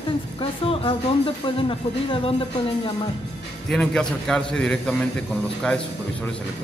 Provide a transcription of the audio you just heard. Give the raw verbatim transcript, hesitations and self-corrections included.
En su caso, ¿a dónde pueden acudir? ¿A dónde pueden llamar? Tienen que acercarse directamente con los C A E, supervisores electorales.